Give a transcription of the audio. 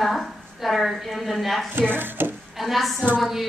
That are in the neck here. And that's so when you